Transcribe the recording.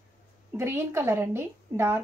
Green colour అండి, dark.